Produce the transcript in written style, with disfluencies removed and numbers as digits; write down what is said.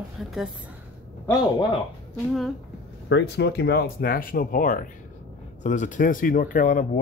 Put this. Oh, wow. Mm-hmm. Great Smoky Mountains National Park. So there's a Tennessee, North Carolina border.